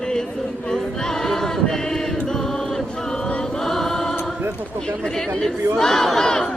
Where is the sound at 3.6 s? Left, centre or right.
Centre.